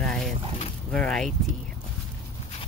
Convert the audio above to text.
Variety.